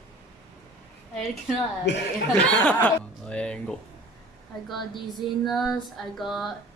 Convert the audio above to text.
I cannot. And go. I got dizziness, I got.